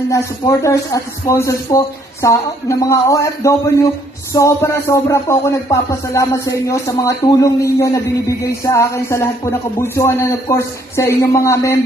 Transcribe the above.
Na supporters at sponsors po ng mga OFW. Sobra-sobra po ako nagpapasalamat sa inyo sa mga tulong ninyo na binibigay sa akin, sa lahat po ng kabunsuhan and of course sa inyong mga members.